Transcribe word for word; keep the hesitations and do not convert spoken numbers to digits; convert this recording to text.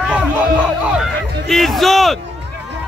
איזון!